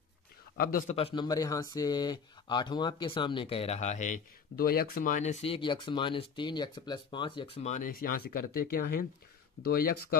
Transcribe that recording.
अब दोस्तों प्रश्न नंबर यहाँ से आठवां आपके सामने कह रहा है 2x minus 1 x minus 3 x plus 5 x minus, यहाँ से करते क्या है 2x का।